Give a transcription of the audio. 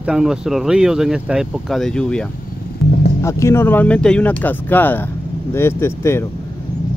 Están nuestros ríos en esta época de lluvia. Aquí normalmente hay una cascada de este estero.